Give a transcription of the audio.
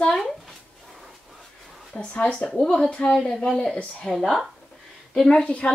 Sein. Das heißt, der obere Teil der Welle ist heller. Den möchte ich